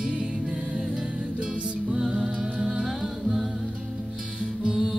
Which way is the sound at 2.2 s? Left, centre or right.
Right.